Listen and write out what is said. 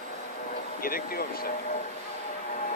Gerek duymamışlar.